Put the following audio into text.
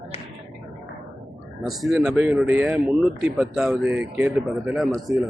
மஸ்ஜித் நபவியினுடைய 310வது கேட்டு பக்கத்தில் மஸ்ஜிதில்.